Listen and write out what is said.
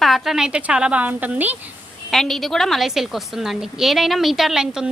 Pattern అయితే చాలా బాగుంటుంది. అండ్ ఇది కూడా మలై సిల్క్ వస్తుందండి. ఏదైనా మీటర్ లెంత్ ఉంది.